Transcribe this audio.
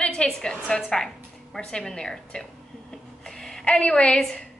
But it tastes good, so it's fine. We're saving the earth too. Anyways,